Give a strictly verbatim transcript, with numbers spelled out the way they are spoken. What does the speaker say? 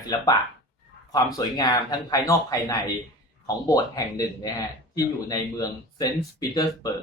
ศิลปะ ความสวยงามทั้งภายนอกภายในของโบสถ์แห่งหนึ่งนะฮะที่อยู่ในเมืองเซนต์ปีเตอร์สเบิร์ก